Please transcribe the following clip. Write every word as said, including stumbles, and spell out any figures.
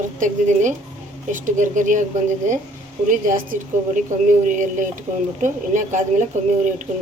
ತೆಗ್ದಿದ್ದೀನಿ. ಎಷ್ಟು ಗರ್ಗರಿಯಾಗಿ ಬಂದಿದೆ. ಉರಿ ಜಾಸ್ತಿ ಇಟ್ಕೋಬೇಡಿ, ಕಮ್ಮಿ ಉರಿಯಲ್ಲೇ ಇಟ್ಕೊಂಡ್ಬಿಟ್ಟು ಎಣ್ಣೆ ಕಾದ್ಮೇಲೆ ಕಮ್ಮಿ ಉರಿ ಇಟ್ಕೊಂಡು.